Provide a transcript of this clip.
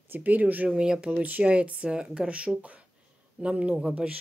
Теперь уже у меня получается горшок намного